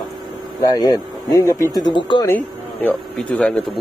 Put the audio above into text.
Lain kan. Ni dengan pintu terbuka ni. Tengok pintu sana terbuka.